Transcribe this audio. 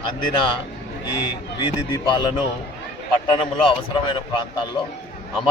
అందిన ఈ వీధి దీపాలను పట్టణంలో అవసరమైన ప్రాంతాల్లో.